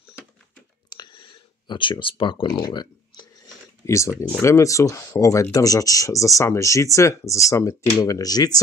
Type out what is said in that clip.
Znači, raspakujemo ove, izvadimo lemicu. Ovaj je držač za same žice, za same tinovene žice.